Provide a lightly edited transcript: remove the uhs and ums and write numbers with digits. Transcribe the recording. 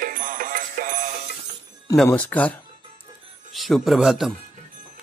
નમસ્કાર, સુપ્રભાતમ.